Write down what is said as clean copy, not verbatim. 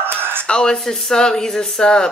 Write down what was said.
Oh, it's his sub. He's a sub.